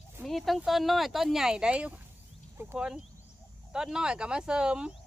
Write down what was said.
มีทั้งต้นน้อยต้นใหญ่ได้ทุกคน ต้นน้อยก็มาเสริม